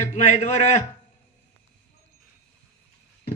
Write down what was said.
येत नाहीत बरं.